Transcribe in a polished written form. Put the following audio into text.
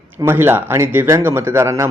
महिला आणि दिव्यांग मतदारांना.